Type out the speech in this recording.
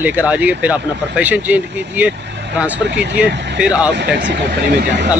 लेकर आ जाइए, फिर अपना प्रोफेशन चेंज कीजिए, ट्रांसफ़र कीजिए, फिर आप टैक्सी कंपनी में जाएँ।